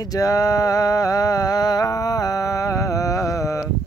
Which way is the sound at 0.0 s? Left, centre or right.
Left.